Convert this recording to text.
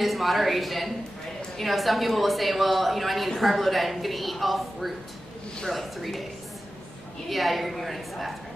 Is moderation. You know, some people will say, well, you know, I need a carb load, I'm going to eat all fruit for like 3 days. Yeah, you're going to be running to the bathroom.